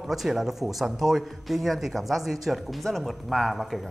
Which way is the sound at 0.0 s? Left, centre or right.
Centre.